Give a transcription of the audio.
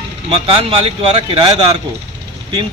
मकान मालिक द्वारा किराएदार को 3